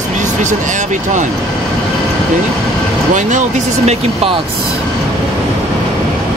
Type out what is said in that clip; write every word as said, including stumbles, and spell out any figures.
Registration every time. Okay. Right now, this is making box.